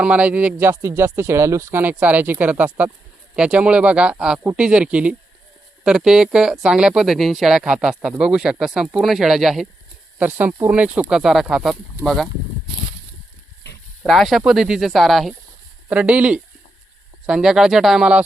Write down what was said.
म्हणायचे एक जास्तीत जास्त शेळ्या लुस्कान एक चाऱ्याची करत असतात. त्याच्यामुळे बघा, कुटी जर केली तर ते एक चांगल्या पद्धतीने शेळ्या खात असतात. बघू शकता, संपूर्ण शेळ्या ज्या आहेत तर संपूर्ण एक सुका चारा खातात बघा. तर अशा पद्धतीचा चारा आहे. तर डेली संध्याकाळच्या टायमाला.